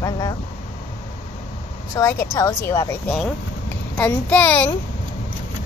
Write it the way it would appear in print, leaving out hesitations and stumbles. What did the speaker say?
I know. So like it tells you everything. And then